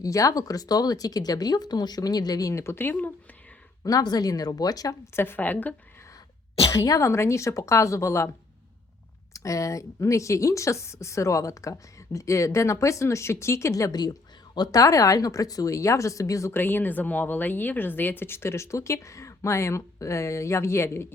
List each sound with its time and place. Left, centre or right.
0.0 s speech: left
2.7 s a woman's voice: left
3.8 s speech: left
5.1 s a woman's voice: left
6.7 s speech: left
7.0 s speech: left
9.3 s speech: left
16.5 s speech: left